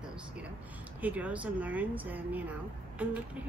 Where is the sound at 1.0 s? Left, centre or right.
Centre.